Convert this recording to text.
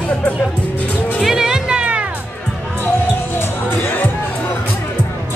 Get in there!